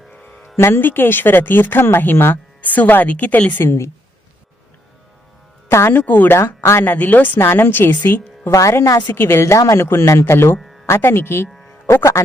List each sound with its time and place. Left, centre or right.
0.1 s music: centre
0.5 s speech: left
3.6 s speech: left
5.6 s speech: left
5.9 s speech: left
6.3 s speech: left
7.3 s speech: left
8.4 s speech: left
9.1 s speech: left